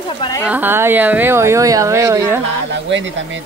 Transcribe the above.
Ajá, ya veo yo, ya veo yo. La Wendy también.